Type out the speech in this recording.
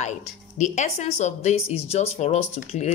The essence of this is just for us to